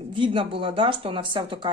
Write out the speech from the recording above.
Видно было, да, что она вся вот такая.